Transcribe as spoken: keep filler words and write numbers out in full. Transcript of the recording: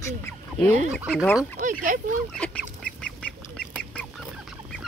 Mm, no. Uy, careful.